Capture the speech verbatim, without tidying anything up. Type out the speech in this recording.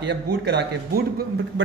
या बूट करा के बूट।